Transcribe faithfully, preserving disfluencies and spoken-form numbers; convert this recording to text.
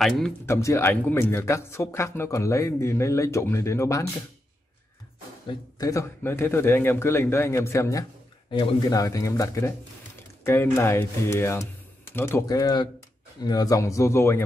Ảnh, thậm chí là ảnh của mình ở các shop khác nó còn lấy đi, lấy lấy trộm này để nó bán cơ. Đấy, thế thôi, nói thế thôi để anh em cứ lên đó anh em xem nhé. Anh em ưng cái nào thì anh em đặt cái đấy. Cái này thì nó thuộc cái dòng Jojo anh em.